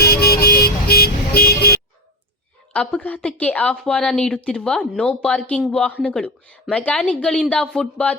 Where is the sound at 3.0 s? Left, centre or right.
Left.